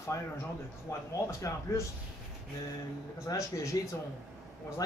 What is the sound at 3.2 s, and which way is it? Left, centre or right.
Speech, left.